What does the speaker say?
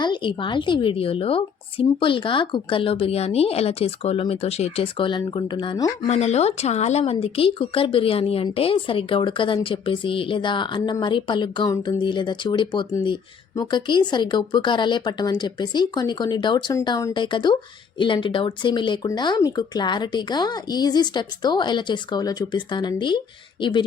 ఇవాల్టి వీడియోలో సింపుల్గా కుక్కర్లో బిర్యానీ ఎలా చేసుకోవాలో మీతో షేర్ చేసుకోవాలనుకుంటున్నాను. మనలో చాలా మందికి కుక్కర్ బిర్యానీ అంటే సరిగ్గా ఉడకదని చెప్పేసి, లేదా అన్నం మరీ పలుగ్గా ఉంటుంది, లేదా చివిడిపోతుంది, ముక్కకి సరిగ్గా ఉప్పు కారాలే పట్టమని చెప్పేసి కొన్ని కొన్ని డౌట్స్ ఉంటా ఉంటాయి కదూ. ఇలాంటి డౌట్స్ ఏమీ లేకుండా మీకు క్లారిటీగా ఈజీ స్టెప్స్తో ఎలా చేసుకోవాలో చూపిస్తానండి. ఈ